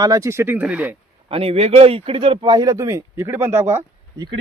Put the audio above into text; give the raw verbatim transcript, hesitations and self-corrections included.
मालाची सेटिंग झालेली आहे. आणि वेगळं इकडे जर पाहिलं तुम्ही, इकडे पण दाखवा इकडे.